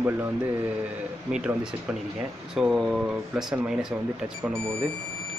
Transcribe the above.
வந்து மீட்டரை வந்து செட் பண்ணியிருக்கேன். So plus and மைனஸை வந்து டச் பண்ணும்போது.